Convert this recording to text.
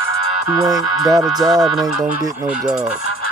Who ain't got a job and ain't gonna get no job.